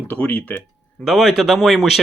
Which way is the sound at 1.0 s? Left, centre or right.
Centre.